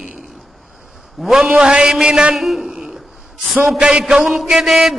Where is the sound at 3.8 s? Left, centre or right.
Centre.